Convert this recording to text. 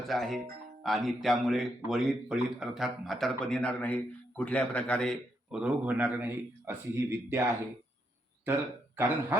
आहे आणि त्यामुळे वळीत पळीत अर्थात म्हातारपण येणार नाही, कुठल्या प्रकारे रोग होणार नाही, अशी ही विद्या आहे. तर कारण हा.